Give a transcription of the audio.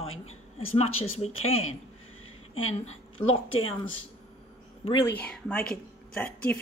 As much as we can. And lockdowns really make it that difficult.